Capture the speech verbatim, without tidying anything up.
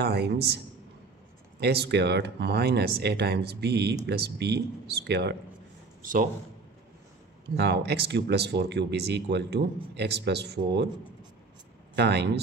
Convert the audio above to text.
Times a squared minus a times b plus b squared. So now x cube plus four cube is equal to x plus four times.